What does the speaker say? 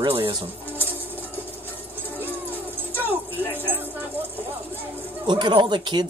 Really isn't. Look at all the kids.